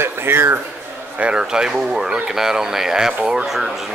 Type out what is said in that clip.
Here at our table, we're looking out on the apple orchards.